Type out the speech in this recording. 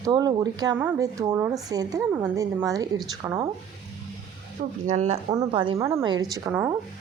தோலை உரிக்காமல் அப்படியே தோலோடு சேர்த்து நம்ம வந்து இந்த மாதிரி இடிச்சுக்கணும். இப்போ இப்படி நல்லா ஒன்றும் பாதியமாக நம்ம இடிச்சுக்கணும்.